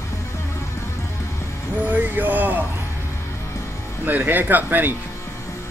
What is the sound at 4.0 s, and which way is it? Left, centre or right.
Speech, right.